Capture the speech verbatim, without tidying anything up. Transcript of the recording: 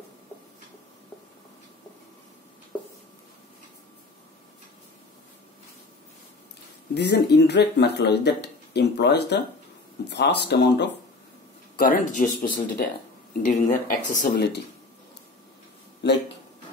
This is an indirect methodology that employs the vast amount of current geospatial data during their accessibility. Like